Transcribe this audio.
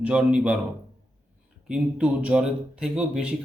জ্বর নিবারক, কিন্তু জ্বরের থেকেও বেশি।